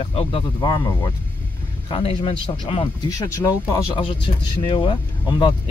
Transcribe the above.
Zegt ook dat het warmer wordt. Gaan deze mensen straks allemaal in t-shirts lopen als het zit te sneeuwen? Omdat